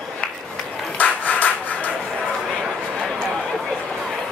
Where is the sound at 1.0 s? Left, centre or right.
Left.